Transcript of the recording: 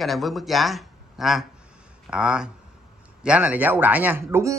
Cái này với mức giá ha. Đó. Giá này là giá ưu đãi nha, đúng.